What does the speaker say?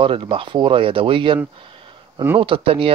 المحفورة يدويا. النقطة الثانية.